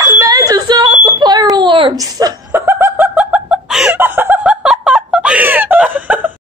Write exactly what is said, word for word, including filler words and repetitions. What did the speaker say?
Man just set off the fire alarms!